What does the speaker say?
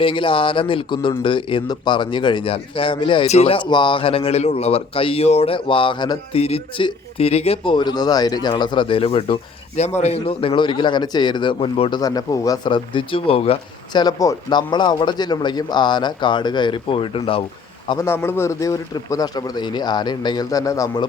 എങ്കിൽ ആന നിൽക്കുന്നുണ്ട് എന്ന് പറഞ്ഞു കഴിഞ്ഞാൽ ഫാമിലി ആയിട്ടുള്ള വാഹനങ്ങളിലുള്ളവർ കയ്യോടെ വാഹനം തിരികെ പോരുന്നതായിട്ട് ഞങ്ങളുടെ ശ്രദ്ധയിൽപ്പെട്ടു. ഞാൻ പറയുന്നു, നിങ്ങൾ ഒരിക്കലും അങ്ങനെ ചെയ്യരുത്. മുൻപോട്ട് തന്നെ പോവുക, ശ്രദ്ധിച്ചു പോവുക. ചിലപ്പോൾ നമ്മൾ അവിടെ ചെല്ലുമ്പോഴേക്കും ആന കാട് കയറി പോയിട്ടുണ്ടാവും. അപ്പം നമ്മൾ വെറുതെ ഒരു ട്രിപ്പ് നഷ്ടപ്പെടുത്തുക. ഇനി ആന ഉണ്ടെങ്കിൽ തന്നെ നമ്മൾ